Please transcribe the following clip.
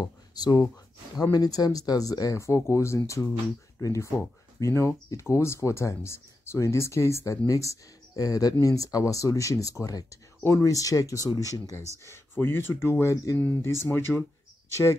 So how many times does 4 goes into 24? We know it goes 4 times. So in this case, that means our solution is correct. Always check your solution, guys. For you to do well in this module, check.